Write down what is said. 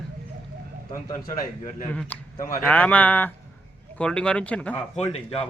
ત્રણ ત્રણ ચડાવી ગયો એટલે તમારે. આમાં ફોલ્ડિંગ વાળું જ છે ને કા? હા, ફોલ્ડિંગ.